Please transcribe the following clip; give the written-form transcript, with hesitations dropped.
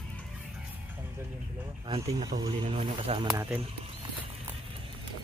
Tanggal yung dalawa. Hunting, nakahuli na naman yung kasama natin.